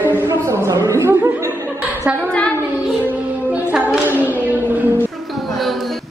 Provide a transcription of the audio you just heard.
크롭스랑 잘 어울리네. 잘 어울리네요. 잘 어울리네요. 이렇게 보면은.